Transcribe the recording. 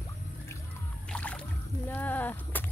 La.